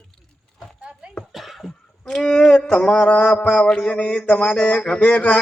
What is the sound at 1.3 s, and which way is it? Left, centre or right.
Cough, centre.